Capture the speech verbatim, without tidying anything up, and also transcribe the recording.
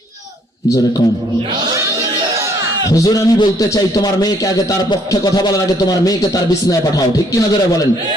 জোরে কন। হুজুর, আমি বলতে চাই, তোমার মেয়েকে আগে তার পক্ষে কথা বলার আগে তোমার মেয়েকে তার বিছনায় পাঠাও, ঠিক কিনা জোরে বলেন?